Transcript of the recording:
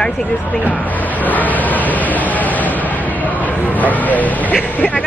I take this thing off. I